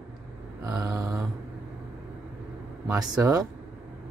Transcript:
Masa.